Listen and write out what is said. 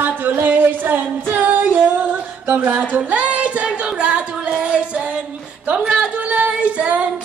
Congratulations to you. Congratulations, congratulations, congratulations.